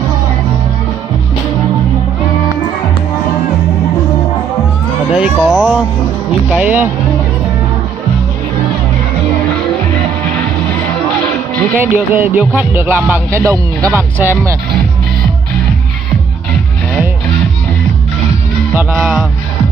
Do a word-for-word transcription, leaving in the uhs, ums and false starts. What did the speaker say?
Ở đây có những cái những cái điêu, điêu khắc được làm bằng cái đồng, các bạn xem này. Đấy. Toàn là.